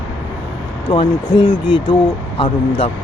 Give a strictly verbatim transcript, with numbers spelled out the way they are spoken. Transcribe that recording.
또한 공기도 아름답고.